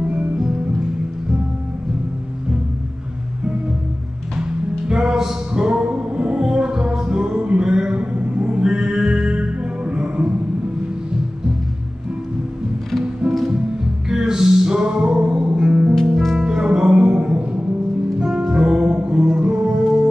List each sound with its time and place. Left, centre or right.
4.4 s music: right
14.0 s music: centre